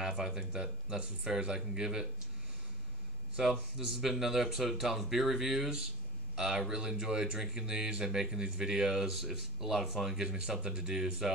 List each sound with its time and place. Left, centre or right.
0.0 s speech: centre
3.4 s a man's voice: centre